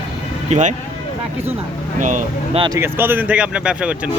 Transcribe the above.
কি ভাই? না, কিছু না। ও না, ঠিক আছে। কতদিন থেকে আপনি ব্যবসা করছেন?